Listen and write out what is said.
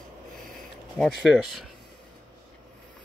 Watch this.